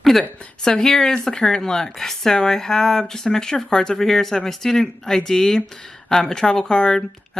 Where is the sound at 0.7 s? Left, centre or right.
Centre.